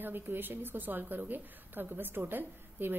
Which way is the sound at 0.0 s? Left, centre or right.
Right.